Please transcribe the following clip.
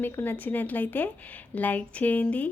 మీకు నచ్చినట్లయితే లైక్ చేయండి.